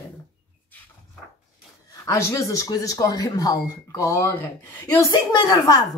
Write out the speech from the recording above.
Às vezes as coisas correm mal. Correm. Eu sinto-me enervado.